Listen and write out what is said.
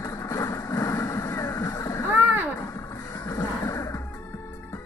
Ah, I went back.